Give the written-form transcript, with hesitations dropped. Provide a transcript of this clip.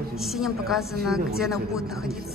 Синим показано, где она будет находиться.